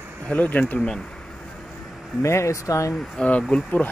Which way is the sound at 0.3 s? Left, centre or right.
Centre.